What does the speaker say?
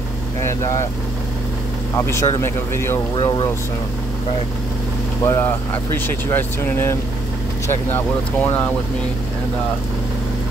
And I'll be sure to make a video real, real soon, okay? But I appreciate you guys tuning in, checking out what's going on with me, and